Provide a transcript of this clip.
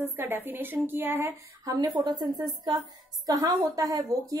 का डेफिनेशन किया है, हमने फोटोसिंथेसिस का कहाँ होता है वो किया।